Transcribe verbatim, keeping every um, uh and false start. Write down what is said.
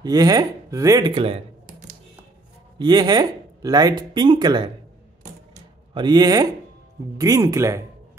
ये है red colour, ये है light pink colour और ये है ग्रीन कलर।